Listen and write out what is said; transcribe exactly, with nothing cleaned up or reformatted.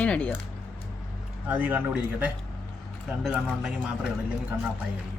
അടിയോ? ആദ്യം കണ്ടുപിടിക്കട്ടെ. രണ്ട് കണ്ണുണ്ടെങ്കിൽ മാത്രമേ ഉള്ളൂ, ഇല്ലെങ്കിൽ കണ്ണാപ്പായി കഴിക്കും.